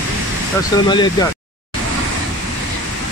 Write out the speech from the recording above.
تسلم اليدات.